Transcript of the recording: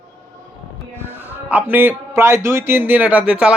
আপনি প্রায় 2-3 দিন এটা দিয়ে চালা।